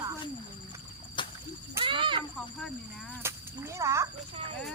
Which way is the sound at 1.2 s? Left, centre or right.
Centre.